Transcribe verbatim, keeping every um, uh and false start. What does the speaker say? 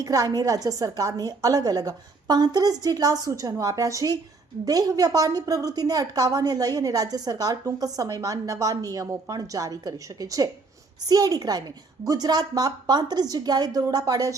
ક્રાઇમે રાજ્ય સરકારને અલગ અલગ પાંત્રીસ જેટલા સૂચનો આપ્યા છે. દેહ વ્યાપારની પ્રવૃત્તિને અટકાવવાને લઈ અને રાજ્ય સરકાર ટૂંક સમયમાં નવા નિયમો પણ જારી કરી શકે છે. સીઆઈડી ક્રાઇમે ગુજરાતમાં પાંત્રીસ જગ્યાએ દરોડા પાડ્યા.